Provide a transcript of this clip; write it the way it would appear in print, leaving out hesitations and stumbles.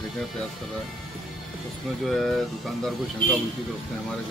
बेचने का प्रयास कर रहा है। उसमें जो है दुकानदार को शंका हुई थी, तो उसने हमारे।